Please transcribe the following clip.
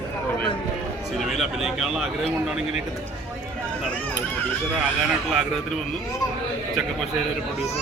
അതെ, സിനിമയിൽ അഭിനയിക്കാനുള്ള ആഗ്രഹം കൊണ്ടാണ് ഇങ്ങനെയൊക്കെ നടന്നു പോയത്. പ്രൊഡ്യൂസർ ആകാനായിട്ടുള്ള ആഗ്രഹത്തിന് വന്നു. ചക്കപ്പശയിൽ ഒരു പ്രൊഡ്യൂസർ.